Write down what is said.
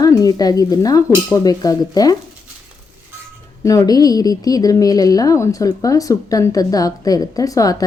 ನೀಟಾಗಿ ಇದನ್ನು ಹುರ್ಕೋಬೇಕಾಗುತ್ತೆ. ನೋಡಿ, ಈ ರೀತಿ ಇದ್ರ ಮೇಲೆಲ್ಲ ಒಂದು ಸ್ವಲ್ಪ ಸುಟ್ಟಂಥದ್ದು ಆಗ್ತಾ ಇರುತ್ತೆ. ಸೊ ಆ ಥರ.